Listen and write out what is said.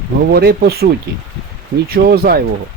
Говори по суті, нічого зайвого.